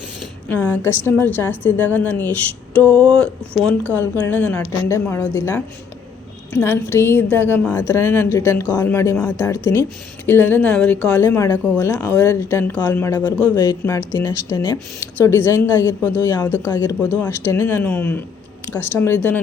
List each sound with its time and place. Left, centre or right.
0.4 s a woman's voice: centre